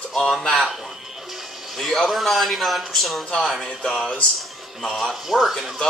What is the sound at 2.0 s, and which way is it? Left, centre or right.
Speech, centre.